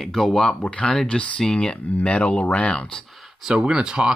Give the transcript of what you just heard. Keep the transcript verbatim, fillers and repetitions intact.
Go up. We're kind of just seeing it meddle around. So we're gonna talk.